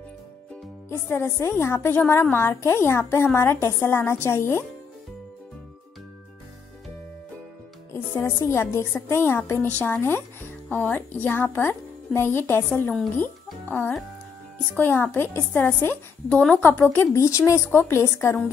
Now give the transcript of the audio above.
इस तरह से यहाँ पे जो हमारा मार्क है यहाँ पे हमारा टेसल आना चाहिए। इस तरह से ये आप देख सकते हैं यहाँ पे निशान है और यहाँ पर मैं ये टेसल लूँगी और इसको यहाँ पे इस तरह से दोनों कपड़ों के बीच में इसको प्लेस करूँगी।